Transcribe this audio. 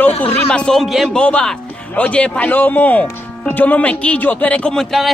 Tus rimas son bien bobas. Oye, Palomo, yo no me quillo, tú eres como entrada.